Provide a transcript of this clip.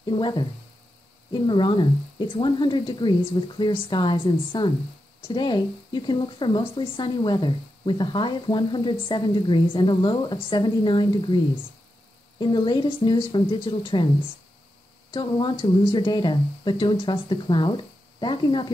In weather. In Marana, it's 100 degrees with clear skies and sun. Today, you can look for mostly sunny weather, with a high of 107 degrees and a low of 79 degrees. In the latest news from Digital Trends. Don't want to lose your data, but don't trust the cloud? Backing up